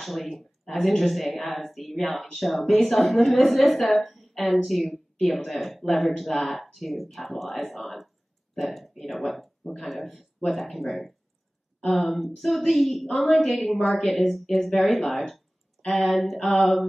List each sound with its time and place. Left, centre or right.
0.0 s speech: centre